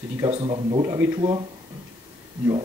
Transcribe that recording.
Für die gab es nur noch ein Notabitur. Ja.